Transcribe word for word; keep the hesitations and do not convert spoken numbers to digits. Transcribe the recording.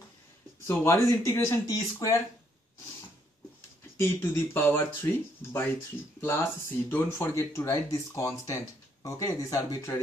So what is integration t square? T to the power three by three plus c. Don't forget to write this constant, okay, this arbitrary.